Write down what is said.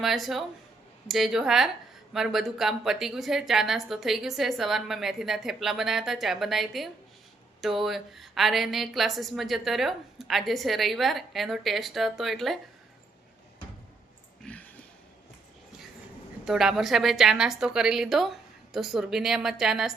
છો? જય જોહાર. મારું બધું કામ પતી ગયું છે, ચા નાસ્તો થઈ ગયું છે. સવારમાં મેથીના થેપલા બનાવ્યા હતા, ચા બનાવી હતી. તો આર્યને ક્લાસીસમાં જતો રહ્યો. આજે છે રવિવાર, એનો ટેસ્ટ હતો એટલે તો ડામર સાહેબે ચા નાસ્તો કરી લીધો. તો સુરભીને એમાં ચા નાસ્તો.